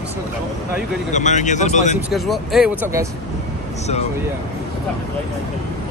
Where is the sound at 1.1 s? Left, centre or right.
Centre.